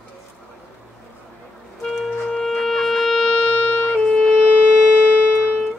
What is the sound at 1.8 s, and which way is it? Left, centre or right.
Music, centre.